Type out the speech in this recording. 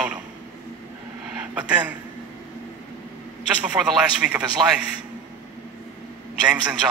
Him. But then, just before the last week of his life, James and John